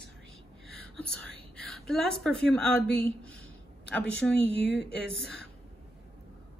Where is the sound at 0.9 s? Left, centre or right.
Centre.